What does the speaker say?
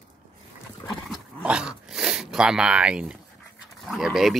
Oh, Carmine. Here, baby.